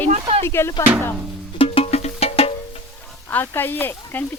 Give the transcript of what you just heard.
ఇంటికి వెళ్ళిపోతాం. ఆ కయ్యే కనిపి.